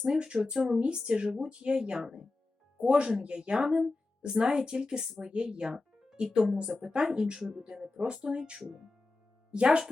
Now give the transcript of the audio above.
Що у цьому місті живуть яяни. Кожен яянин знає тільки своє "я" і тому запитань іншої людини просто не чує. Я ж.